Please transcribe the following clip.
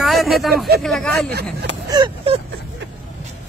आए थे तो हम लगा लिए।